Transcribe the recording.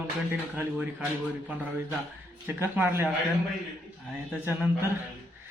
Continue खाली वरी खाली वरी 15, 20, 10 चक्कर मारले असते आणि त्याच्यानंतर.